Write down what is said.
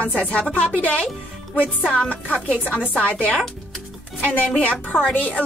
One says, have a poppy day, with some cupcakes on the side there. And then we have party.